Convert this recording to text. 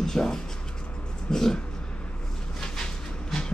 一下，对不对？